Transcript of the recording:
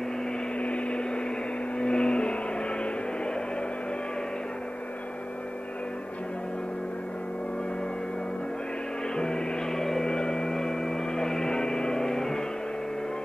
(no speech)